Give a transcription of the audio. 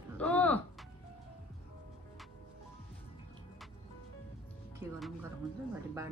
के गरौँ गरौँ हुन्छ, भरे।